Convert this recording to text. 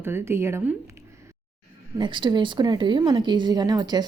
తీయడం. నెక్స్ట్ వేసుకునేటివి మనకి ఈజీగానే వచ్చేస్తాయి.